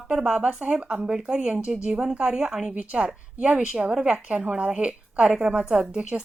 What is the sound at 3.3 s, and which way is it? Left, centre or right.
Speech, right.